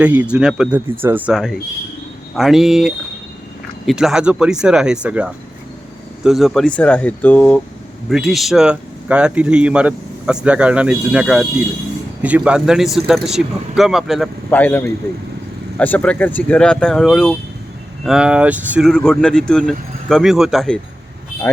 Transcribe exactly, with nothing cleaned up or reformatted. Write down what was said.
ही जुन्या पद्धतीचं असं आहे. आणि इथला हा जो परिसर आहे सगळा, तो जो परिसर आहे तो ब्रिटिश काळातील ही इमारत असल्या कारणाने जुन्या काळातील तिची बांधणीसुद्धा तशी भक्कम आपल्याला पाहायला मिळते. अशा प्रकारची घरं आता हळूहळू शिरूर घोडनदीतून कमी होत आहेत.